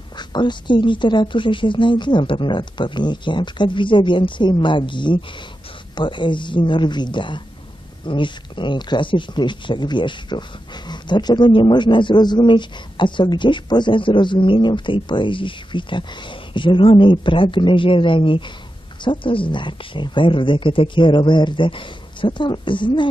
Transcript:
W polskiej literaturze się znajdują pewne odpowiedniki. Na przykład widzę więcej magii w poezji Norwida niż klasycznych trzech wieszczów. To, czego nie można zrozumieć, a co gdzieś poza zrozumieniem w tej poezji świta. Zielonej pragnę zieleni. Co to znaczy? Verde que te quiero verde. Co tam znaczy?